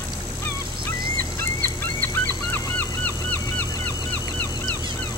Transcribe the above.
(no speech)